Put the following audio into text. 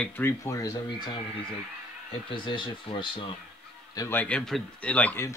Three pointers every time when he's like in position for some. In